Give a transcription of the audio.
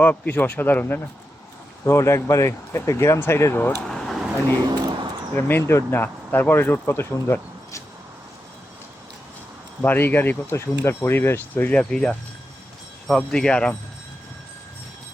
সব কিছু অসাধারণ, তাই না? রোড একবারে একটা গ্রাম সাইডের রোড, মানে এটা মেন রোড না, তারপরে রোড কত সুন্দর, বাড়ি গাড়ি কত সুন্দর পরিবেশ, চইলা ফিরা সব দিকে আরাম।